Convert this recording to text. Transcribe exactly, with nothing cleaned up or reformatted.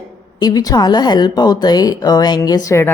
ఇవి చాలా హెల్ప్ అవుతాయి ఎంగేజ్ చేయడానికి.